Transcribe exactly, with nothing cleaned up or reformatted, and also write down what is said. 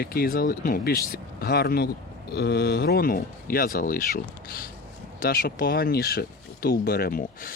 Який зали... ну, більш гарну е, грону я залишу. Та, що поганіше, ту вберемо.